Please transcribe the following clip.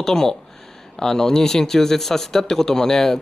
ことも、妊娠中絶させたってこともね、